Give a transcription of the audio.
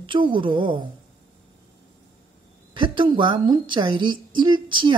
쪽으로 패턴과 문자열이 일치.